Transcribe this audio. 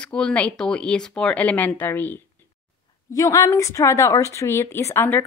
School na ito is for elementary. Yung aming strada or street is under